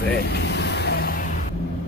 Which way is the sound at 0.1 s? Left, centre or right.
Left.